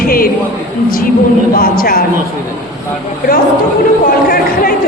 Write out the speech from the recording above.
জীবন বাঁচান। রক্ত কোনো কলকারখানায়।